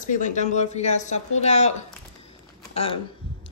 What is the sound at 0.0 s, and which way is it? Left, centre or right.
A woman's voice, left.